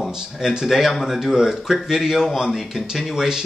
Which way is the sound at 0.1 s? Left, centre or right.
Centre.